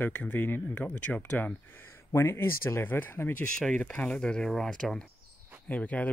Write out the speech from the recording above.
So convenient and got the job done. When it is delivered, let me just show you the pallet that it arrived on. Here we go.